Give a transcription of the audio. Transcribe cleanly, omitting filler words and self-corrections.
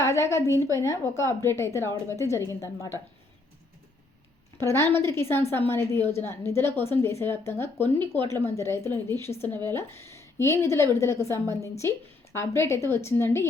తాజాగా దీనిపైన ఒక అప్డేట్ అయితే రావడం అయితే జరిగిందనమాట. ప్రధానమంత్రి కిసాన్ సమ్మాన్ నిధి యోజన నిధుల కోసం దేశవ్యాప్తంగా కొన్ని కోట్ల మంది రైతులు నిరీక్షిస్తున్న వేళ ఈ నిధుల విడుదలకు సంబంధించి అప్డేట్ అయితే వచ్చిందండి.